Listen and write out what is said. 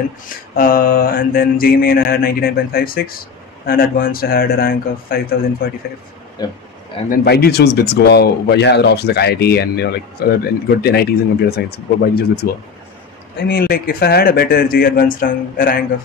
And then JEE Main I had 99.56, and advanced I had a rank of 5045. Yeah. And then why did you choose BITS Goa? Why you had other options like IIT and like other good NITs in computer science? But why did you choose BITS Goa? I mean, like if I had a better JEE Advanced rank of